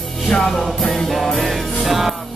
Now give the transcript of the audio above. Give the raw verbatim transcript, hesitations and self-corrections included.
Shallow pain, but it's